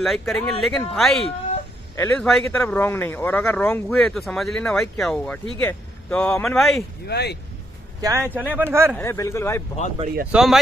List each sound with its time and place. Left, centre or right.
0.0 s speech: centre
7.1 s speech: left
8.0 s speech: centre
8.9 s speech: centre
9.9 s speech: right
10.3 s speech: centre